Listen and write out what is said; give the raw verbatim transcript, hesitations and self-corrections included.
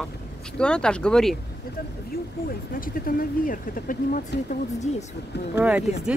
Что, Наташ, говори. Это viewpoint, значит, это наверх, это подниматься, это вот здесь вот. А, это здесь?